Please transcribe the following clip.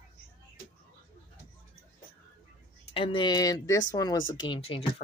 And then this one was a game changer for